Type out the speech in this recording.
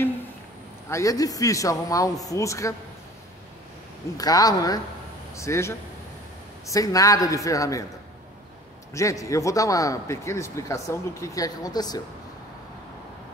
Aí é difícil arrumar um Fusca, um carro, né? Seja, sem nada de ferramenta. Gente, eu vou dar uma pequena explicação do que é que aconteceu.